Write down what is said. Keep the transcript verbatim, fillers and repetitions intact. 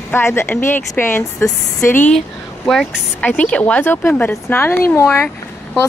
By the N B A Experience, the City Works. I think it was open, but it's not anymore. Well,